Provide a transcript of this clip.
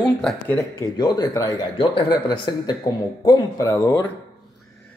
Preguntas, ¿quieres que yo te traiga, yo te represente como comprador?